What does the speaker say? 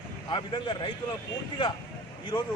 ఆ విధంగా రైతులను పూర్తిగా ఈరోజు.